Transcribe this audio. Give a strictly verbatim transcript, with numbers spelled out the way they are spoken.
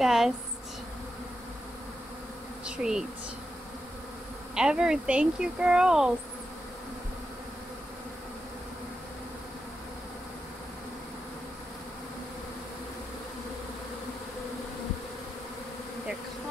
Best treat ever. Thank you, girls. They're